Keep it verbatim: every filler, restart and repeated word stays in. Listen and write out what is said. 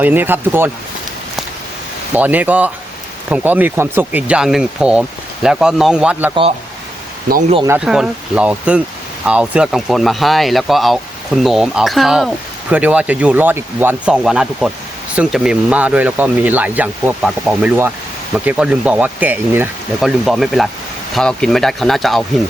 อย่างนี้ครับทุกคน ตอนนี้ก็ ผมก็มีความสุขอีกอย่างหนึ่งผม แล้วก็น้องวัดแล้วก็ น้องหลวงนะทุกคน เราซึ่งเอาเสื้อกังฟนมาให้ แล้วก็เอาขนมเอาข้าวเพื่อที่ว่าจะอยู่รอดอีกวันสองวันนะทุกคน ซึ่งจะมีมาม่าด้วยแล้วก็มีหลายอย่างพวกปลากระป๋องไม่รู้ว่าเมื่อกี้ก็ลืมบอกว่าแกะอย่างนี้นะเดี๋ยวก็ลืมบอกไม่เป็นไรถ้าเรากินไม่ได้เขาน่าจะเอาหิน